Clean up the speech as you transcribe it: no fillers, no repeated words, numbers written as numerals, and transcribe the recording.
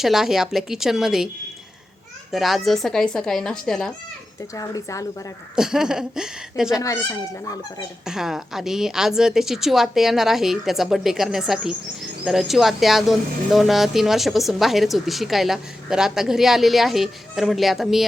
आहे आपल्या किचनमध्ये. तर आज सकाळी सकाळी नाश्त्याला त्याच्या आवडीचा आलू पराठा बनवायला सांगितलं ना, आलू पराठा. हा, आणि आज त्याची चिवात्या येणार आहे त्याचा बड्डे करण्यासाठी. तर चिवात्या 2-3 वर्षापासून बाहेरच होती शिकायला, तर आता घरी आलेली आहे. तर म्हटले आता मी.